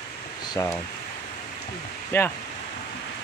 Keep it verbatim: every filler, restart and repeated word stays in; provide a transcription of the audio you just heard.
So, yeah.